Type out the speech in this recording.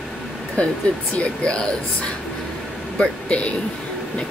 Cause it's your girl's birthday.